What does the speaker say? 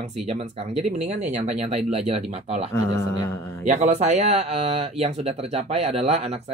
Sih zaman sekarang. Jadi mendingan ya nyantai-nyantai dulu aja lah di Makau lah, Pak Jason ya. Ya kalau saya yang sudah tercapai adalah anak saya.